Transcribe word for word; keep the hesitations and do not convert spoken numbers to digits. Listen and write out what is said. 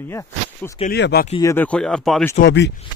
नहीं है उसके लिए। बाकी ये देखो यार बारिश तो अभी।